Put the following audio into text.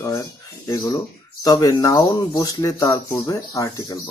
War এগুলো। তবে noun বসলে তার পূর্বে আর্টিকেল।